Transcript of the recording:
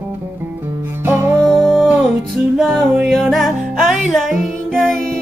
Oh 移ろうようなアイラインが。